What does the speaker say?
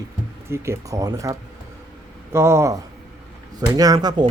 ที่เก็บของนะครับ ก็ สวยงามครับผม